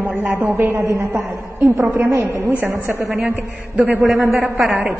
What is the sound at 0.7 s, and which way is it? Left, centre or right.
A woman's voice, right.